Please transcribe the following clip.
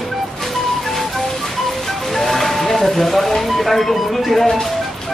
Ya, ini ada berapa tuh ini? Kita hitung dulu, Cira.